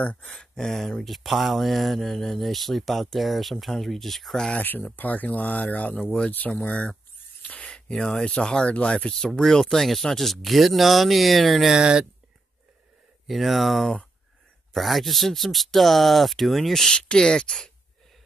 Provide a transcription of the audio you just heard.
And we just pile in, and then they sleep out there. Sometimes we just crash in the parking lot or out in the woods somewhere. You know, it's a hard life. It's the real thing. It's not just getting on the internet, you know, practicing some stuff, doing your shtick.